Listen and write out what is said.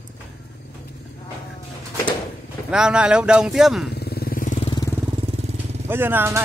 Làm lại là hợp đồng tiếp. Bây giờ làm lại.